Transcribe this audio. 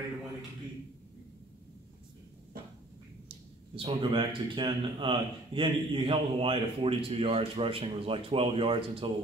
Ready to win and compete. This won't go back to Ken. Again, you held Hawaii to 42 yards rushing. It was like 12 yards until the